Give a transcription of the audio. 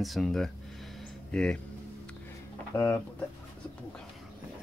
And yeah. But that is a book.